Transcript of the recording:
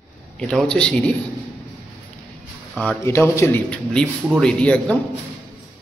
এটা হচ্ছে সিঁড়ি আর এটা হচ্ছে লিফট। লিফট পুরো রেডি একদম।